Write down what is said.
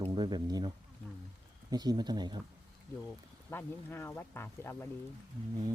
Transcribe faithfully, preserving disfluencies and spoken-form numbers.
ลงด้วยแบบนี้เนาะ อืม แม่ชีมาจากไหนครับ อยู่บ้านหินฮาววัดป่าศิลาวดี อื